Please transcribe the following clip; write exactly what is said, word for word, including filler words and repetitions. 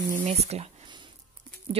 Mi mezcla. Yo